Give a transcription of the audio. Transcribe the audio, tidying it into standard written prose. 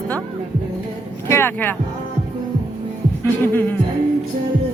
खेळा खेळा.